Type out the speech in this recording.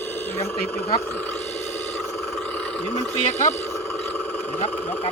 ยังติดอยู่ครับ ดินมันเปียกครับ นี่ครับเรากลับ